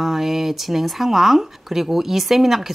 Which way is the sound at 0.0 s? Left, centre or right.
Centre.